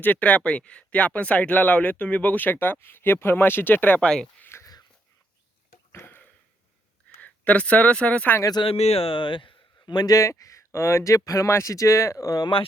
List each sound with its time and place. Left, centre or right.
0.0 s speech: centre
4.4 s a sound: left
5.9 s a sound: left
7.2 s speech: centre
8.4 s speech: left
9.1 s speech: left
10.2 s speech: left